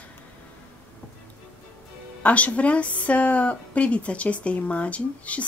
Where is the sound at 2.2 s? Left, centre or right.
Left.